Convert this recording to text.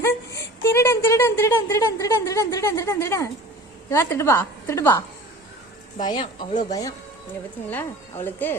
திருடன் திருடன் திருடன் திருடன் திருடன் திருடன் திருடன் திருடன் திருடன். இவா திருடுபா திருடுபா. பயம், அவ்வளோ பயம். இங்கே பார்த்தீங்களா அவளுக்கு?